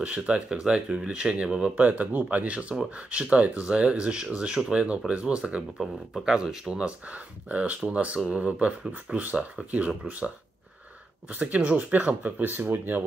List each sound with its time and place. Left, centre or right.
0.0 s speech: right
1.9 s speech: right
5.2 s speech: centre
7.1 s speech: right